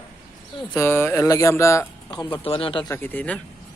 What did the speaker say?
তো এর লাগে আমরা এখন বর্তমানে হঠাৎ রাখি দিই না।